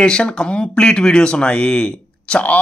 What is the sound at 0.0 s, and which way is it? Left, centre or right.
Speech, centre.